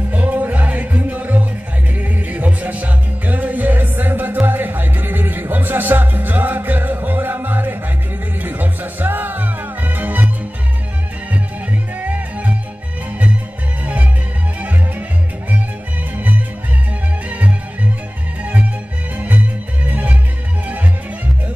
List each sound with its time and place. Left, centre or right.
0.1 s music: right
12.0 s music: right
14.6 s music: right
17.3 s music: right